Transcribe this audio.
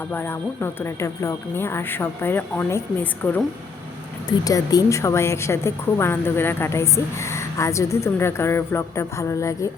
আবার আমু নতুন একটা ব্লগ নিয়ে। আর সবাই অনেক মিস করুম। দুইটা দিন সবাই একসাথে খুব আনন্দ করে কাটাইছি। আর যদি তোমরা কারোর ব্লগটা ভালো লাগে।